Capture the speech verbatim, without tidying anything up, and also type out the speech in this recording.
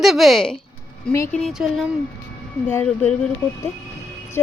দেবে। মেয়েকে নিয়ে চললাম বেরো বেরো বেরো করতে।